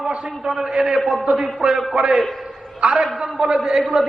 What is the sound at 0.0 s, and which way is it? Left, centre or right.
A man's voice, centre.